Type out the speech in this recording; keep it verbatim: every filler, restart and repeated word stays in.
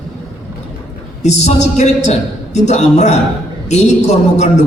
Is such character. কিন্তু আমরা এই কর্মকাণ্ড।